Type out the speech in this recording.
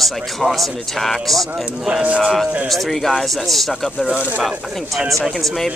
Like constant attacks, and then there's three guys that stuck up the road about, I think, 10 seconds maybe.